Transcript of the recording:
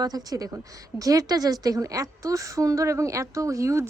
থাকছে। দেখুন ঘেরটা জাস্ট দেখুন, এত সুন্দর এবং এত হিউজ।